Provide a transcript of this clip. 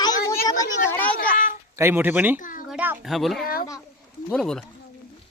काही मोठेपणी. हां, बोला बोला बोला.